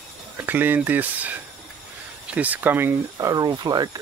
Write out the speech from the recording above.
Clean this coming roof like.